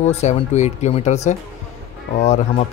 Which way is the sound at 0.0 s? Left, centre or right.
Left.